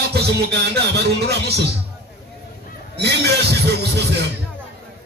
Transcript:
Bakoze umuganda barunda uriya musozi. Ninde yashyize umusozi hamwe?